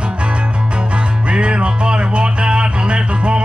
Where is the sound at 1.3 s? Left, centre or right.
Right.